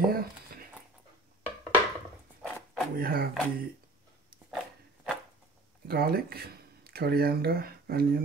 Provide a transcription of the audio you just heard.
Here we have the garlic, coriander, onion.